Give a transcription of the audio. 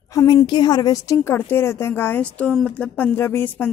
हम इनकी हार्वेस्टिंग करते रहते हैं गाइस, तो मतलब 15-20